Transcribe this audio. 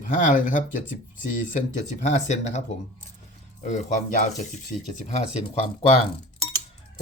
เลยนะครับ 74 เซน75 เซนนะครับผม ความยาว 74 75 เซนความกว้าง